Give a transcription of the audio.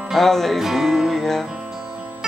Hallelujah.